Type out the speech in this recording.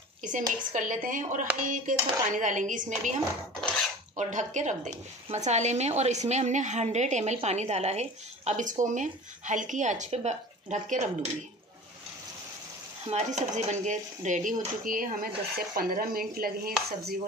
इसे मिक्स कर लेते हैं और हल्के से पानी डालेंगे इसमें भी हम और ढक के रख देंगे मसाले में। और इसमें हमने 100 ml पानी डाला है। अब इसको मैं हल्की आंच पे ढक के रख दूँगी। हमारी सब्ज़ी बन के रेडी हो चुकी है। हमें 10 से 15 मिनट लगे हैं इस सब्ज़ी को।